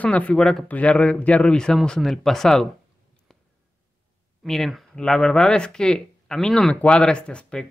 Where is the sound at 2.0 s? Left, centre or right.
Centre.